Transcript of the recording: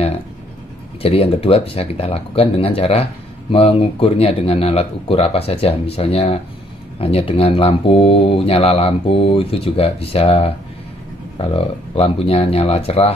Jadi yang kedua bisa kita lakukan dengan cara mengukurnya dengan alat ukur apa saja. Misalnya hanya dengan lampu, nyala lampu itu juga bisa. Kalau lampunya nyala cerah.